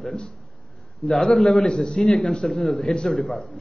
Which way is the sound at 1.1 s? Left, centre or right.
Centre.